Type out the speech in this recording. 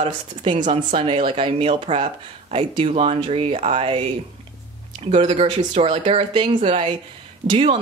Of things on Sunday, like I meal prep, I do laundry, I go to the grocery store. Like there are things that I do on